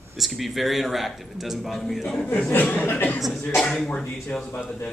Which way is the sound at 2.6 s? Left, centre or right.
Left.